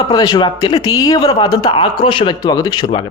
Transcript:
ಪ್ರದೇಶ ವ್ಯಾಪ್ತಿಯಲ್ಲಿ ತೀವ್ರವಾದಂಥ ಆಕ್ರೋಶ ವ್ಯಕ್ತವಾಗೋದಕ್ಕೆ ಶುರುವಾಗುತ್ತೆ.